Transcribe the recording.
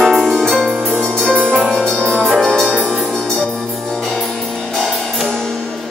(no speech)